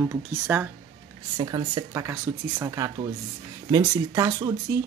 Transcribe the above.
Poukisa 57 pa ka soti 114? Menm si l ta soti.